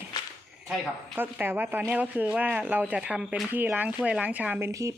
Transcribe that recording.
ใช่ครับ ก็แต่ว่าตอนนี้ก็คือว่าเราจะทำเป็นที่ล้างถ้วยล้างชามเป็นที่